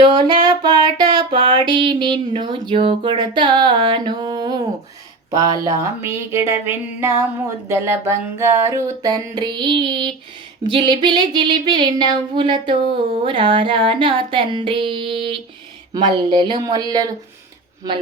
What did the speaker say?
జోల పాట పాడి నిన్ను జోకొడతాను. పాల మీగడ వెన్న ముద్దల బంగారు తండ్రి, జిలిబిలి జిలిబిలి నవ్వులతో రారా నా తండ్రి. మల్లెలు మొల్లలు.